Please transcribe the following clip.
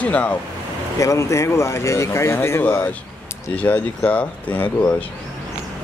Original. Ela não tem regulagem, é de cá já tem regulagem. E já de cá tem regulagem.